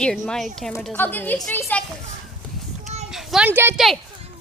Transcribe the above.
Here, my camera doesn't do I'll give you 3 seconds. 1, 2, 3.